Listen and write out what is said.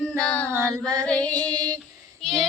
நாள் வரை.